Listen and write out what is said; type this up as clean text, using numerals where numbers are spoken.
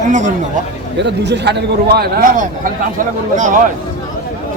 এটা 260-এর গরু ভাই, না খালি দাম ছাড়া গরু বেচা হয়।